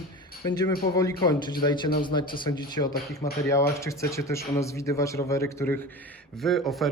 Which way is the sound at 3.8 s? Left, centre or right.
Centre.